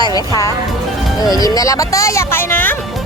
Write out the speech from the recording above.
ไหมคะ เออ ยิ้มได้แล้วบัตเตอร์อย่าไปน้ำ